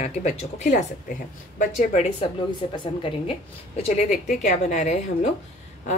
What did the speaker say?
के बच्चों को खिला सकते हैं। बच्चे बड़े सब लोग इसे पसंद करेंगे। तो चलिए देखते हैं क्या बना रहे हैं हम लोग।